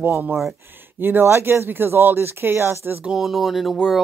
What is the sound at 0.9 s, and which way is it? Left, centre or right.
A woman's voice, right.